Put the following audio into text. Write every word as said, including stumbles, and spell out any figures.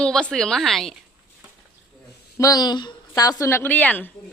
มูบ่ซื้อมาให้ เมืองสาวสุนักเรียน